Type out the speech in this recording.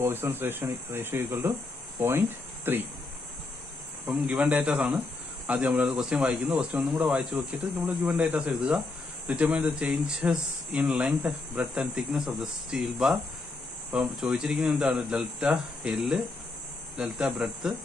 Poisson's ratio equal to 0.3. അപ്പം given datas ആണ് ആദ്യം നമ്മൾ ക്വസ്റ്റ്യൻ വായിക്കുന്നത്. ക്വസ്റ്റ്യൻ ഒന്നും കൂടെ വായിച്ചു നോക്കിയിട്ട് നമ്മൾ ഗിവൺ ഡേറ്റാസ് എഴുതുക. Determine the changes in length, breadth and thickness of the steel bar. അപ്പം ചോദിച്ചിരിക്കുന്നത് എന്താണ്? Delta L, delta breadth.